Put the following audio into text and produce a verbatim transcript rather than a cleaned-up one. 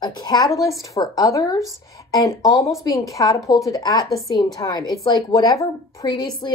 a catalyst for others and almost being catapulted at the same time. It's like whatever previously